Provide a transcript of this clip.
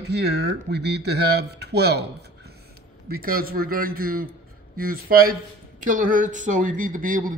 Here we need to have 12 because we're going to use 5 kilohertz, so we need to be able to